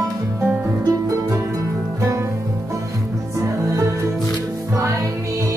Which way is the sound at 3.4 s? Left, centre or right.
Right.